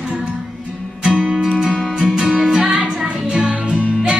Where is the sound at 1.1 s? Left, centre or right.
Right.